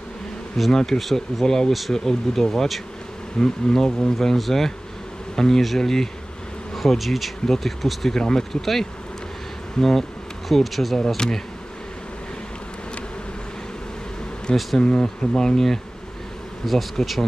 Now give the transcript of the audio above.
Że najpierw wolały sobie odbudować nową węzę, aniżeli chodzić do tych pustych ramek tutaj. No kurczę, zaraz mnie. Jestem normalnie zaskoczony.